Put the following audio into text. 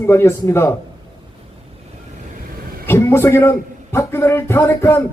순간이었습니다. 김무성이는 박근혜를 탄핵한